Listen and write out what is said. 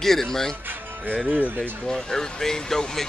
Get it, man. Yeah, it is, baby boy. Everything dope, make.